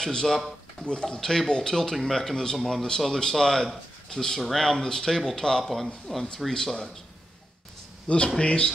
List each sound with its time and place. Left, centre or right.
0.0 s speech: centre
8.4 s speech: left